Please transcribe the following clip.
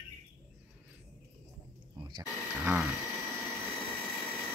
Chắc.